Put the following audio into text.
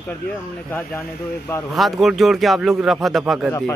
कर दिए। हमने कहा जाने दो, एक बार हाथ गोड़ जोड़ के आप लोग रफा दफा कर दिए।